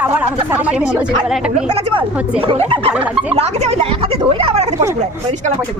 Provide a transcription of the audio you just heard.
আবার আমাদের সাথে সেম হলো, ছোটবেলার একটা feel হচ্ছে এখন, খুব ভালো লাগছে। লাগছে ওই এক হাতে ধরে আবার এক হাতে পয়সা ঘুরায়, রিস্কালা পয়সা।